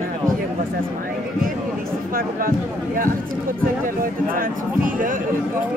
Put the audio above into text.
Habe ich irgendwas erstmal eingegeben. Die nächste Frage war, ja, 18% der Leute zahlen zu viele.